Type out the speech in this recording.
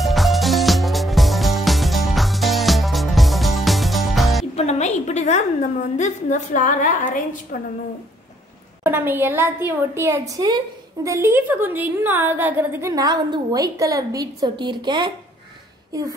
இப்போ நம்ம இப்படி தான் நம்ம வந்து இந்த ஃப்ளாரை அரேஞ்ச் பண்ணணும். இப்போ நம்ம எல்லாத்தையும் ஒட்டியாச்சு. இந்த லீஃபை கொஞ்சம் இன்னும் அழகாக்கிறதுக்கு நான் வந்து white colour beads ஒட்டியிருக்கேன். இது.